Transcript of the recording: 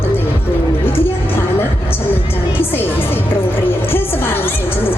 ตำแหน่งครูวิทยาฐานะชำนาญการพิเศษ โรงเรียนเทศบาลสวนสนุก